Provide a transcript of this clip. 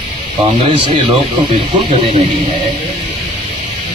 कांग्रेस के लोग तो बिल्कुल गधे नहीं है।